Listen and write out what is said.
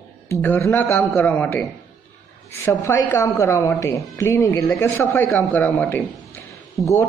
ઘરના કામ કરવા માટે, સફાઈ કામ કરવા માટે, ક્લિનિંગ એટલે કે સફાઈ કામ કરવા માટે. ગો.